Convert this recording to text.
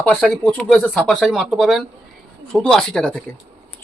ছাপার শাড়ি প্রচুর রয়েছে, ছাপার শাড়ি মাত্র পাবেন শুধু 80 টাকা থেকে।